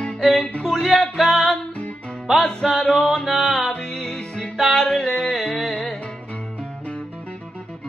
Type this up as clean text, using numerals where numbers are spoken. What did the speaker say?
En Culiacán pasaron a visitarle.